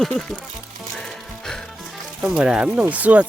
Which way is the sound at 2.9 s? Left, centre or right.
Right.